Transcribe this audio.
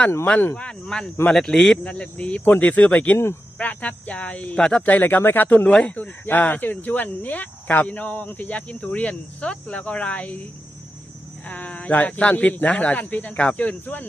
านมัน ว่านมัน เมล็ดลีบ นั่นแหละดี คนที่ซื้อไปกิน ประทับใจ ประทับใจเลยครับไม่ขาดทุนด้วย ทุนอยากจะเชิญชวนเนี้ย ครับ พี่น้องที่อยากกินทุเรียนสดแล้วก็ราย รายสารพิษนะ สารพิษ ครับ เชิญชวน